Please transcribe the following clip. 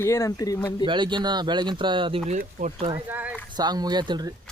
ಏನಂತೀರಿ ಮಂದಿ? ಬೆಳಗಿಂತ್ರ ಅದೀವ್ರಿ, ಒಟ್ಟು ಸಾಂಗ್ ಮುಗಿಯತ್ತಿಲ್ರಿ.